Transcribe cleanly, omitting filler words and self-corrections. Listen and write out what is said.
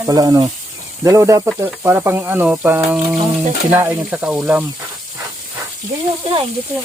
Pala ano. Dalawa dapat para pang ano, pang sinaing at saka ulam. Hindi yung kinain, dito yung.